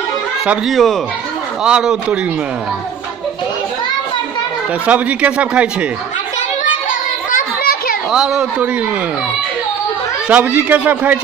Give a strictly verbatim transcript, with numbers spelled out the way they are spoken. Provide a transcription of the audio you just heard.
सब्जी हो आरो तोरीमे तऽ सब्जी के सब खाइ छै? आरो तोरीमे सब्जी के सब खाइ छै?